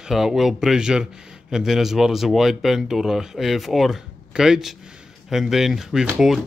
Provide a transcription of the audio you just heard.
oil pressure, and then as well as a wideband or a AFR gauge. And then we've bought